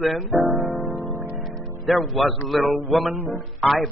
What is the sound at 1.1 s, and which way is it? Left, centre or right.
Music, right.